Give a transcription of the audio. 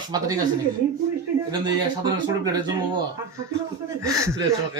মাথা ঠিক আছে নাকি? এটা দিয়ে সাধারণ ছোট প্লেটের জন্য।